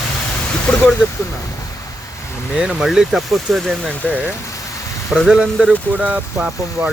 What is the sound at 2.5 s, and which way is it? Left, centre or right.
Speech, centre.